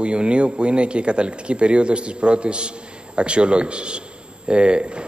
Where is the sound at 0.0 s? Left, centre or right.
Right.